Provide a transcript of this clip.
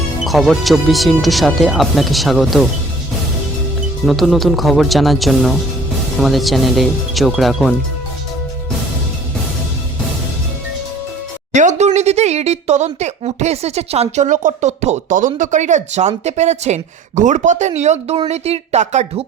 খবর 24 ইন্টুর সাথে আপনাকে স্বাগত। নতুন নতুন খবর জানার জন্য আমাদের চ্যানেলে চোখ রাখুন। নিয়োগ দুর্নীতিতে ইডির তদন্তে উঠে এসেছে চাঞ্চল্যকর তথ্য। তদন্তকারীরা জানতে পেরেছেন, ঘুরপথে নিয়োগ দুর্নীতির টাকা।